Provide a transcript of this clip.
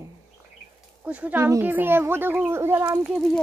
कुछ कुछ आम के भी हैं, वो देखो उधर आम के भी हैं।